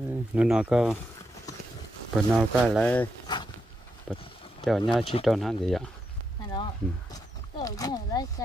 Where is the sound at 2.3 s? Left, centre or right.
Centre.